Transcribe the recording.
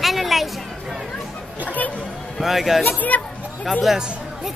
And Elijah. Okay? All right, guys. God bless.